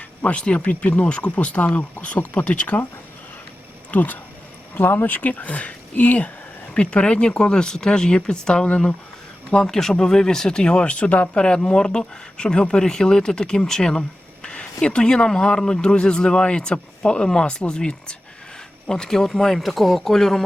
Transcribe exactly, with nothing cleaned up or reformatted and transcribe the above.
Бачите, я під підножку поставив кусок патичка. Тут планочки. І під переднє колесо теж є підставлено планки, щоб вивісити його аж сюди перед морду, щоб його перехилити таким чином. І тоді нам гарно, друзі, зливається масло звідси. От таке от маємо такого кольору.